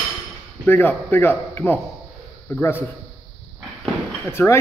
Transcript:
Big up, big up. Come on. Aggressive. That's all right.